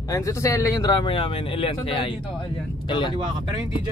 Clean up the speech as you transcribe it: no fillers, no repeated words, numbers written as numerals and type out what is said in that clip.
And ito si Elian yung drummer namin. Elian, say Saan tayo hi. dito, Alian? Elian. Kakaliwa ka. Pero hindi.